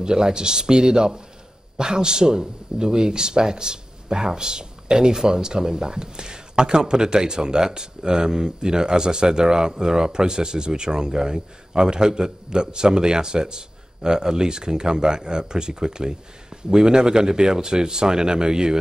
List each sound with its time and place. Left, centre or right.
0.0 s speech: right